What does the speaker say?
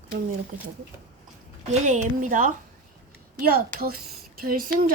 그럼 이렇게 되고 얘 대 얘입니다. 야, 결승전.